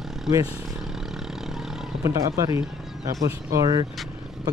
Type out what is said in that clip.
West papuntang Aparri, tapos or pag